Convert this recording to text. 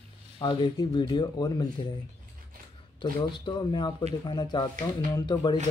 आगे की वीडियो और मिलती रहे। तो दोस्तों मैं आपको दिखाना चाहता हूँ, इन्होंने तो बड़ी।